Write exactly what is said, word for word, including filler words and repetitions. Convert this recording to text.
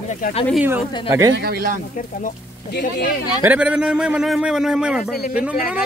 A mí sí me gusta. ¿La qué? Espere, espere, no se mueva, no se mueva, no se mueva. No, no, no.